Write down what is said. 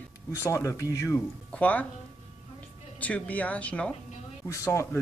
Où sont les bijoux? Quoi? Tu biage, non? Où sont les